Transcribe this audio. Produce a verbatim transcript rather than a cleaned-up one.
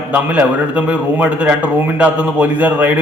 തമ്മിൽ ഒരിടത്തും പോയി റൂം എടുത്ത് രണ്ട് റൂമിന്റെ അകത്തുനിന്ന് പോലീസുകാർ റെയ്ഡ്.